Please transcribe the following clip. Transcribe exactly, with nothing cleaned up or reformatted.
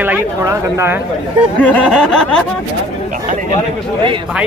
लगी थोड़ा गंदा है। भाई।